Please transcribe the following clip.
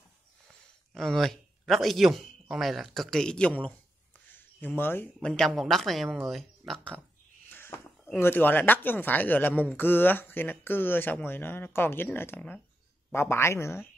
Mọi người, rất ít dùng, con này là cực kỳ ít dùng luôn. Nhưng mới, bên trong còn đất này nha mọi người, đất không. Người ta gọi là đất chứ không phải gọi là mùng cưa, khi nó cưa xong rồi nó còn dính ở trong đó, bỏ bãi nữa.